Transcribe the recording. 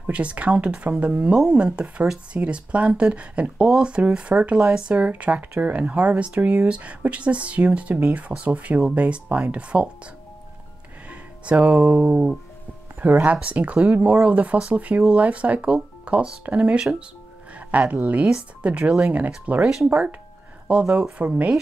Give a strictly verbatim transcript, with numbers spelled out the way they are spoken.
which is counted from the moment the first seed is planted and all through fertilizer, tractor and harvester use, which is assumed to be fossil fuel based by default. So perhaps include more of the fossil fuel life cycle, cost and emissions, at least the drilling and exploration part, although formation